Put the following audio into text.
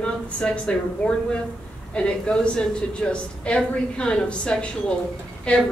Not the sex they were born with, and it goes into just every kind of sexual everything.